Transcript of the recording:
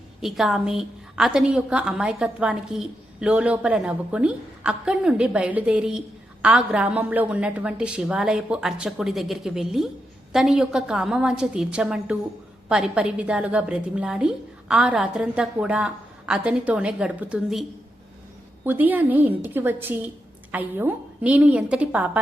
ఇక ఆమె అతని యొక్క అమాయకత్వానికి లోలోపల నవ్వుకుని అక్కడి నుండి బయలుదేరి ఆ గ్రామంలో ఉన్నటువంటి శివాలయపు అర్చకుడి దగ్గరికి వెళ్ళి తన యొక్క కామవాంఛ తీర్చమంటూ పరిపరి విధాలుగా బ్రతిమలాడి ఆ రాత్రంతా కూడా అతనితోనే గడుపుతుంది. ఉదయాన్నే ఇంటికి వచ్చి, అయ్యో, నేను ఎంతటి పాప.